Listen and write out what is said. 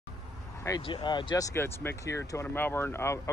Hey, Jessica, it's Mick here, Toyota Melbourne. I